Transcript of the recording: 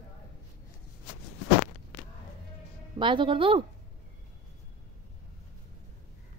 Bye तो कर दो।